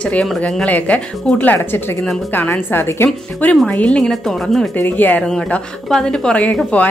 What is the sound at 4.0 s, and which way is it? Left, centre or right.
Speech, centre.